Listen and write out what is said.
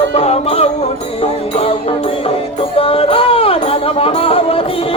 माऊली माऊली Tukaram. Dnyanoba माऊली.